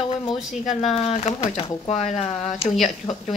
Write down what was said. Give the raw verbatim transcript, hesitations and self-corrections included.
就會冇事㗎啦。咁佢就好乖啦，仲要仲。